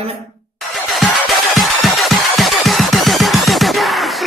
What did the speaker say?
में।